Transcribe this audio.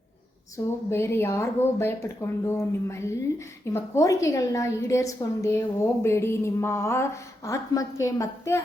So ಬೇರೆ ಯಾರಿಗೋ ಭಯಪಟ್ಕೊಂಡು ನಿಮ್ಮ ಕೋರಿಕೆಗಳನ್ನ ಈಡೇರಿಸ್ಕೊಂಡೇ ಹೋಗಬೇಡಿ. ನಿಮ್ಮ ಆತ್ಮಕ್ಕೆ ಮತ್ತೆ.